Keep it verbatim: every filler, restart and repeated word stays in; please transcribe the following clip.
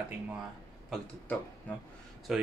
Ating mga pagtugtog, no? So,